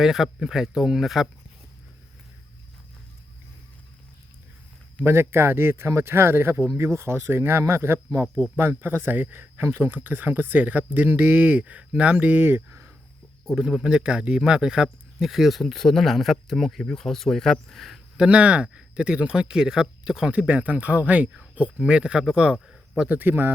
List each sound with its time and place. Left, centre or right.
0.0 s speech: centre
5.0 s speech: right
13.4 s speech: centre
18.2 s speech: centre
22.6 s a sound: centre
23.0 s speech: right